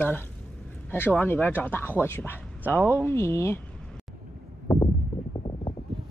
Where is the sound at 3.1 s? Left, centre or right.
Left.